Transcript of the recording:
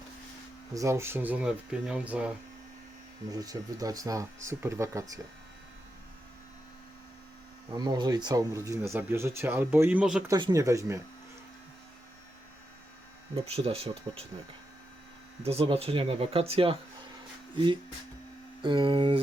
Zaoszczędzone pieniądze możecie wydać na super wakacje. A może i całą rodzinę zabierzecie, albo i może ktoś mnie weźmie. Bo przyda się odpoczynek. Do zobaczenia na wakacjach i